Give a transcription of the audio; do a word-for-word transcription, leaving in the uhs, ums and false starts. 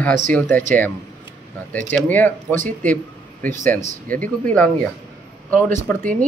Hasil T C M. Nah, T C M-nya positif resistance. Jadi gue bilang ya, kalau udah seperti ini.